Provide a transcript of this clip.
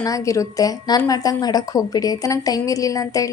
ಚೆನ್ನಾಗಿರುತ್ತೆ. ನಾನು ಮಾಡ್ದಂಗೆ ಮಾಡೋಕ್ಕೆ ಹೋಗಬೇಡಿ, ಆಯಿತಾ? ನಂಗೆ ಟೈಮ್ ಇರಲಿಲ್ಲ ಅಂತ ಹೇಳಿ.